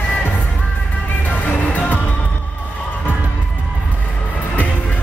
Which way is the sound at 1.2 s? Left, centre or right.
Left.